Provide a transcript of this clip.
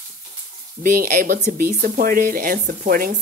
Being able to be supported and supporting